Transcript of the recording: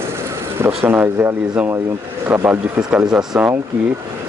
Os profissionais realizam aí um trabalho de fiscalização que